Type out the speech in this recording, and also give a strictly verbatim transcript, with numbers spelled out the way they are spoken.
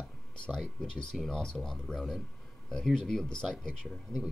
Sight, which is seen also on the Ronin. Uh, here's a view of the sight picture. I think we